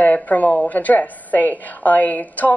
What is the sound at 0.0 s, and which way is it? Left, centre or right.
Speech, left.